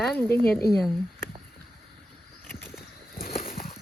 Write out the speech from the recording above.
นจังเฮ็ดอีหยัง